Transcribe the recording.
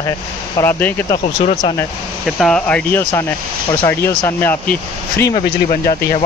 है। और आप देखें कितना खूबसूरत सन है, कितना आइडियल सन है, और इस आइडियल सन में आपकी फ्री में बिजली बन जाती है।